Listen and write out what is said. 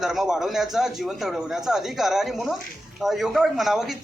धर्म वाढवण्याचा, जिवंत ठेवण्याचा अधिकार आहे. आणि म्हणून योगायोग म्हणावा की.